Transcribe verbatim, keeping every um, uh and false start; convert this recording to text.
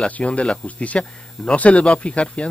De la justicia, no se les va a fijar fianza.